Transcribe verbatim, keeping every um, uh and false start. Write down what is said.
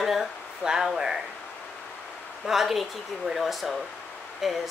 Flower. Mahogany tiki wood also is.